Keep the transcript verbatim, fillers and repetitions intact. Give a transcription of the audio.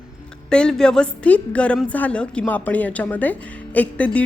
तेल व्यवस्थित गरम झालं की मग आपण याच्यामध्ये एक ते दीड.